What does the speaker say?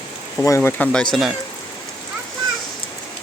সবাই সবাই ঠান্ডা হয়েছে না।